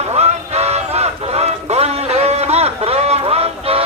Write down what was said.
বন্দে মাতরম।